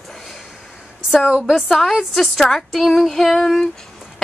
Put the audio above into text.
So besides distracting him